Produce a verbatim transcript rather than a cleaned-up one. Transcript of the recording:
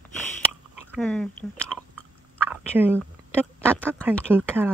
음, 귤, 딱딱한 귤 캐러.